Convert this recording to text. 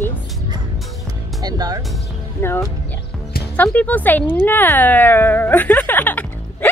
And no. No. Yeah. Some people say no.